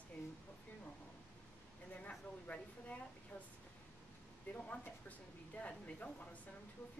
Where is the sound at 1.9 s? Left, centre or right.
Left.